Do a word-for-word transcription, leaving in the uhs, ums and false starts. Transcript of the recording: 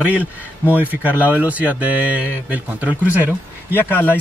Modificar la velocidad de, del control crucero, y acá a la